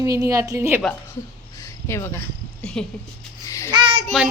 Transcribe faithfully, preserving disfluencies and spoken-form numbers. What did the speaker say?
वेणी घातली नाही बा, हे बघा.